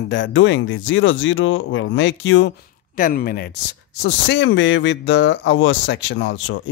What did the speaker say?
Doing the 0 0 will make you 10 minutes. So same way with the hours section also.